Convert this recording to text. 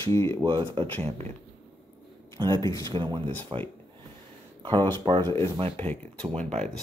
She was a champion. And I think she's going to win this fight. Carla Esparza is my pick to win by